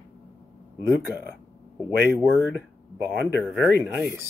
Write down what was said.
Luca, Wayward Bonder. Very nice.